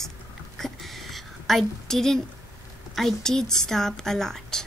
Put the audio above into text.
I did stop a lot.